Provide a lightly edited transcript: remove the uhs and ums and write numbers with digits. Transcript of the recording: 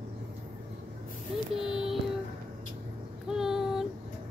Pew pew. Come on.